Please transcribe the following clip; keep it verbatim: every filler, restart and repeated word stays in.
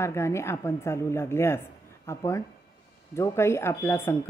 मार्गाने आपण चालू लागल्यास आपण जो काही आपला संकल्प.